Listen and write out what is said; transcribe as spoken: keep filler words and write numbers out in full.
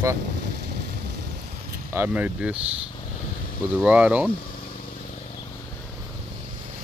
I made this with the ride on.